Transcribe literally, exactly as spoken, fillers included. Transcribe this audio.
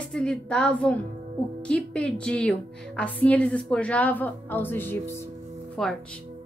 Estes lhe davam o que pediam. Assim eles despojavam aos egípcios. Forte.